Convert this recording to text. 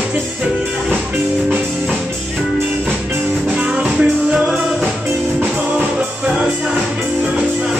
Just baby. I feel love for the first time.